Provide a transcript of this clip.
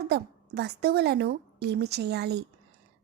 వస్తువులను ఏమి చేయాలి?